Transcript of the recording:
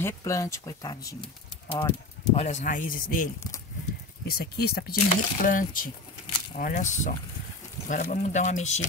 Replante, coitadinho. Olha, olha as raízes dele. Isso aqui está pedindo replante. Olha só. Agora vamos dar uma mexida.